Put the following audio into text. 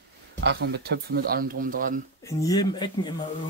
Achtung, mit Töpfen, mit allem drum und dran. In jedem Ecken immer.